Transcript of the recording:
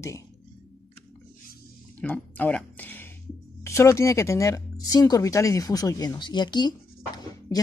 D, ¿no? Ahora, solo tiene que tener 5 orbitales difusos llenos. Y aquí ya